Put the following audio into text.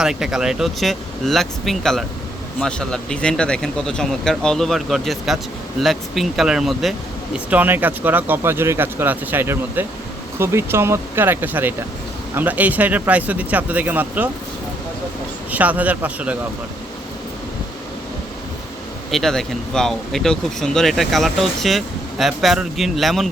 আরেকটা কালার, এটা হচ্ছে lux pink colour. মাশাআল্লাহ, ডিজাইনটা দেখেন কত চমৎকার, all over gorgeous কাজ, লাক্স পিঙ্ক কালারের মধ্যে স্টোনের কাজ করা, কপার জরির কাজ করা আছে শাড়িটার মধ্যে। খুবই চমৎকার একটা শাড়ি এটা। আমরা এই শাড়িটার প্রাইসও দিচ্ছি আপনাদেরকে মাত্র 7500 টাকা অফার। এটা দেখেন, ওয়াও, এটাও খুব সুন্দর। এটা কালারটা হচ্ছে parrot green, lemon.